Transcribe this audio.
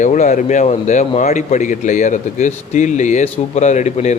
எவ்வளோ அருமையாக வந்து மாடி படிக்கட்டில் ஏறத்துக்கு ஸ்டீல்லையே சூப்பராக ரெடி பண்ணியிருக்காங்க.